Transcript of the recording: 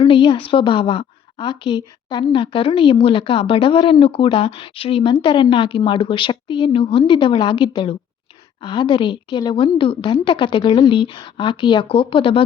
ಕರುಣೆಯ ಸ್ವಭಾವ. ಆಕೆ ತನ್ನ ಕರುಣೆಯ ಮೂಲಕ ಬಡವರನ್ನು ಕೂಡ ಶ್ರೀಮಂತರನ್ನಾಗಿ ಮಾಡುವ ಶಕ್ತಿಯನ್ನು ಹೊಂದಿದವಳಾಗಿದ್ದಳು. ಆದರೆ ಕೆಲವೊಂದು ದಂತಕಥೆಗಳಲ್ಲಿ ಆಕೆಯ ಕೋಪದ.